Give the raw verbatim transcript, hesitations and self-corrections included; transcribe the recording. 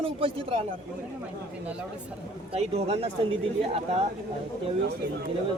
उपस्थित राहणार? ताई, दोघांना संधी दिली आता. अ, त्यावेळेस गेल्या वेळेस.